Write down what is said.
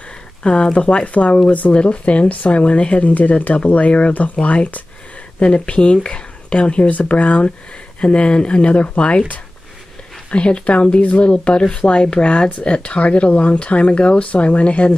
The white flower was a little thin, so I went ahead and did a double layer of the white, then a pink, down here's a brown, and then another white. I had found these little butterfly brads at Target a long time ago, so I went ahead and